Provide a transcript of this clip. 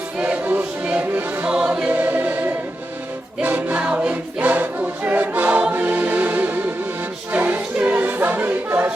Uśmiechy twoje, w tym małym kwiatku czerwonym szczęście zamyka.